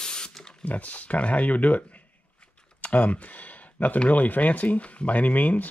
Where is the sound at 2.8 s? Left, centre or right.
Left.